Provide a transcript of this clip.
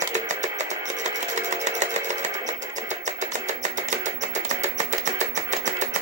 (no speech)